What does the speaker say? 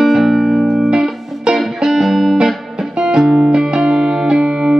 (no speech)